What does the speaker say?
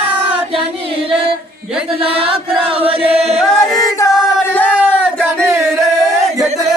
त्यांनी रे घेतला 11 वरे. घरी काढले त्याने रे घेतले.